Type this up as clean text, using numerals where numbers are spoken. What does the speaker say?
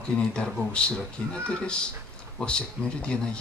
Mokiniai dar buvo užsirakinę duris, o Sekminių dieną.